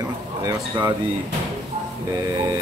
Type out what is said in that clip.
É uma cidade.